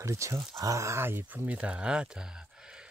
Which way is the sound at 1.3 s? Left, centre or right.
Right.